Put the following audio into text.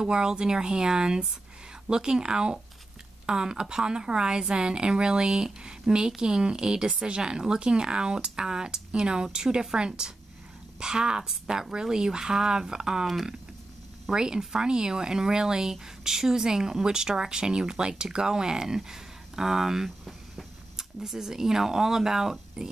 The world in your hands, looking out upon the horizon and really making a decision, looking out at, you know, two different paths that really you have right in front of you and really choosing which direction you'd like to go in. This is, you know, all about,